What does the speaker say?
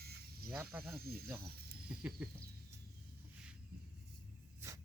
ยับไปทางที่เจ้าค่ะ